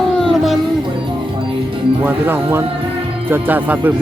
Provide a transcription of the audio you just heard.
มัน ม่วนพี่น้องม่วน จวดจ้าดฟาดบึ้ม